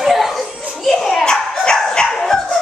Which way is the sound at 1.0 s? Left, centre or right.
Centre.